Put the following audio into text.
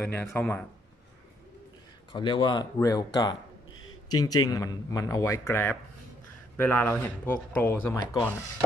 ตัวเนี้ยเข้ามา เขาเรียกว่า rail guard จริงๆ มันเอาไว้ grab เวลาเราเห็นพวกโปรสมัยก่อน